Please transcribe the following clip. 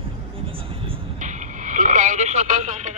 Tu saiu, deixou o portão.